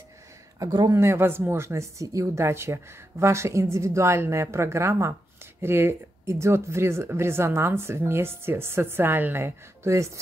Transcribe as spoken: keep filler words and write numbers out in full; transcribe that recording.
Огромные возможности и удачи. Ваша индивидуальная программа идет в резонанс вместе с социальной. То есть.